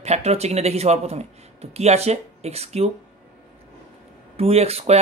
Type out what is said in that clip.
Factor হচ্ছে কিনা দেখি সবার প্রথমে। তো কী আছে? X cube, two x square।